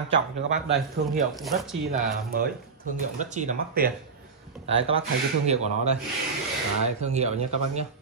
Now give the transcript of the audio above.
Trọng cho các bác đây, thương hiệu cũng rất chi là mới, thương hiệu rất chi là mắc tiền. Đấy, các bác thấy cái thương hiệu của nó đây. Đấy, thương hiệu nhé các bác nhé.